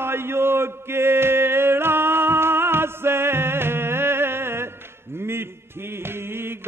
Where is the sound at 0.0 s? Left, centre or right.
Right.